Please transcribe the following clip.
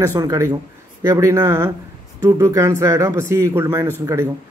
-1 கிடைக்கும். எப்படின்னா 2 2 கேன்சல் ஆகிடும். அப்போ C equal to -1 கிடைக்கும்.